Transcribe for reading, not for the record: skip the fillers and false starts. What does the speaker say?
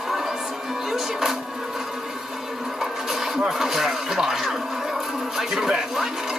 You should. Oh, crap. Come on. Keep him back.